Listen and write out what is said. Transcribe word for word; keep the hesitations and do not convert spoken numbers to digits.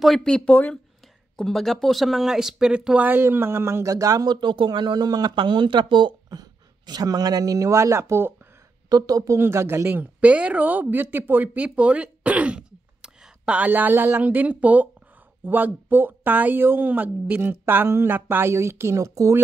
People, kumbaga po sa mga espiritual, mga manggagamot o kung ano-ano mga pangontra po, sa mga naniniwala po, totoo pong gagaling. Pero, beautiful people, paalala lang din po, wag po tayong magbintang na tayo'y kinukulam.